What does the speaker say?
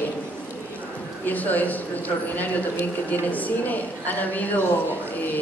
Y eso es lo extraordinario también que tiene el cine. Han habido